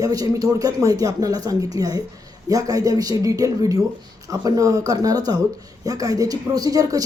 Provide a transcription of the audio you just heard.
याविषयी मी थोडक्यात माहिती आपणाला सांगितली आहे. या कायद्याविषयी डिटेल व्हिडिओ आपण करणारच आहोत. या कायद्याची प्रोसिजर कशी.